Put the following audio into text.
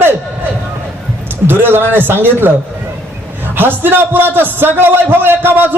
दुर्योधनाने सांगितलं, हस्तिनापुराचं सगळं वैभव एका बाजूला.